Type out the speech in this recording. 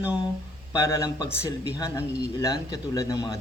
Para lang pagsilbihan ang iilan katulad ng mga